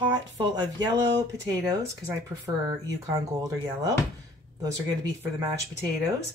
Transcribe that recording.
Pot full of yellow potatoes, because I prefer Yukon Gold or yellow. Those are going to be for the mashed potatoes.